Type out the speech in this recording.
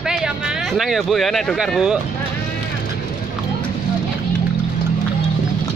Ya, Mas. Senang ya, Bu, ya naik dokar, Bu.